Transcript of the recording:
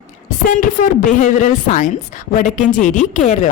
Centre for Behavioural Science, Vadakkanchery, Kerala.